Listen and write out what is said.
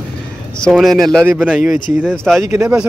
سوہنے نیں، اللہ دی بنائی ہوئی چیز اے۔ استاد جی، کنے پیسے؟